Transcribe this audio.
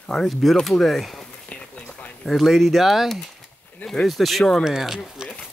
On this beautiful day. There's Lady Di. There's the Shoreman.